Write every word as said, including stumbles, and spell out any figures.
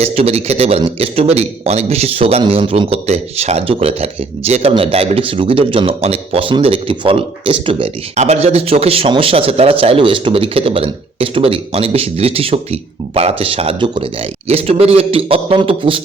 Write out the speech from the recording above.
Strawberry খেতে পারেন। Strawberry অনেক বেশি সুগার নিয়ন্ত্রণ করতে সাহায্য করে থাকে, যে কারণে ডায়াবেটিক্স রোগীদের জন্য অনেক পছন্দের একটি ফল স্ট্রবেরি। আবার যাদের চোখের সমস্যা আছে, তারা চাইলেও স্ট্রবেরি খেতে পারেন। স্ট্রবেরি অনেক বেশি দৃষ্টিশক্তি বাড়াতে সাহায্য করে দেয়। স্ট্রবেরি একটি অত্যন্ত পুষ্টি।